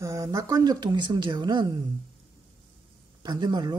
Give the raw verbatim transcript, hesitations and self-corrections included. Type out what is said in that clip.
어, 낙관적 동위성 제어는 반대말로.